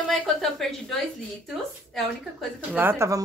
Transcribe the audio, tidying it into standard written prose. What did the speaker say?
Uma Ecotupper de 2 litros, é a única coisa que eu Lá tava.